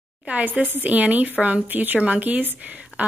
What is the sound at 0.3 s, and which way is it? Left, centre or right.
A woman's voice, right.